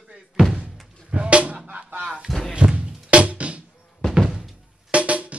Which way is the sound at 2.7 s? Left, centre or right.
Right.